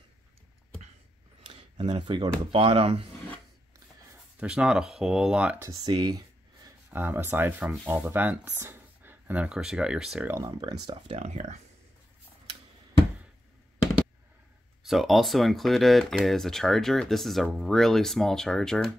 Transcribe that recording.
And then if we go to the bottom, there's not a whole lot to see aside from all the vents. And then of course you got your serial number and stuff down here. So also included is a charger. This is a really small charger.